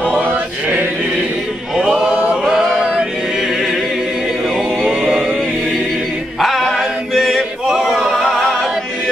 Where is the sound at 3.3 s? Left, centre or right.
Centre.